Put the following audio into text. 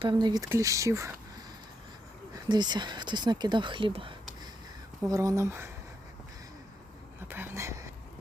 Певне, від кліщів. Дивіться, хтось накидав хліба воронам. Напевне.